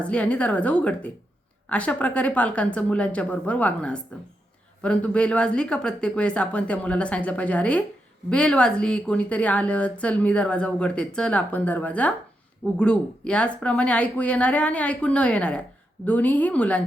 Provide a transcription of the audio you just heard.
वाजली आणि दरवाजा उघडते. अशा प्रकारे पालकांचं मुलांच्या बरोबर वागणं असतं. परंतु बेल वाजली का प्रत्येक वेळेस आपण त्या मुलाला सांगितलं पाहिजे, अरे बेल वाजली, कोणीतरी आलं, चल मी दरवाजा उघडते, चल आपण दरवाजा उघडू. याचप्रमाणे ऐकू येणाऱ्या आणि ऐकू न येणाऱ्या दोन्हीही मुलांच्या.